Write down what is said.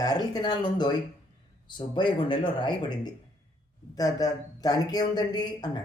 గారెలు తినాలనుందోయ్. సుబ్బయ్య గుండెల్లో రాయి పడింది. దానికే ఉందండి అన్నాడు.